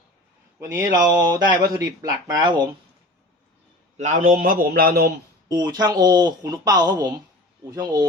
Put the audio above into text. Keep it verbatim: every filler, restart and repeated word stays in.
วันนี้เราได้วัตถุดิบหลักมาครับผม ราวนมครับผมราวนม อู่ช่างโอขุนลูกเป้าครับผม อู่ช่างโอ